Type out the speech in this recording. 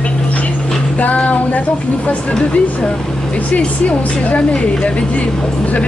Ben, on attend qu'il nous fasse le devis. Et tu sais, ici, on ne sait jamais. Il avait dit, il nous avait